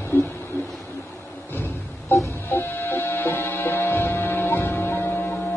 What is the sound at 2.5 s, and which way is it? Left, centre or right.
Music, left.